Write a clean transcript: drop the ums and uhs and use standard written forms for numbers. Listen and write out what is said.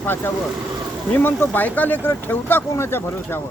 फाशावर. मी म्हणतो, बायका लेकरं ठेवता कोणाच्या भरोशावर?